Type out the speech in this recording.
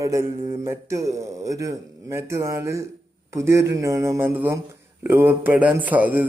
കടലിൽ മറ്റന്നാളിൽ പുതിയൊരു ന്യൂനമർദ്ദം രൂപപ്പെടാൻ സാധ്യത.